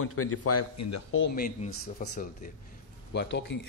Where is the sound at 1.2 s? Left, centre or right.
Left.